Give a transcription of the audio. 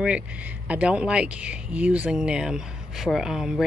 I don't like using them for